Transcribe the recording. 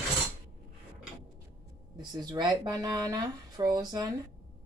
This is ripe banana, frozen.